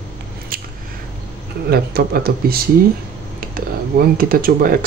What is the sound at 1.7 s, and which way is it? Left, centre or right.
Speech, right.